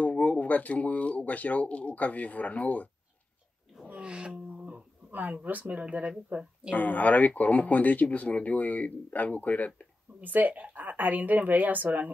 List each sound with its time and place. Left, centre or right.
0.2 s speech: left
3.9 s a sound: right
4.5 s guitar: right
5.1 s a woman's voice: right
6.7 s speech: left
10.2 s a woman's voice: right